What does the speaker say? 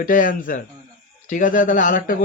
ওইটাই অ্যান্সার। ঠিক আছে, তাহলে আর একটা।